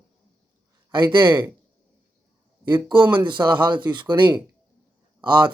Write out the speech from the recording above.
అయితే ఎక్కువ మంది సలహాలు తీసుకొని ఆ.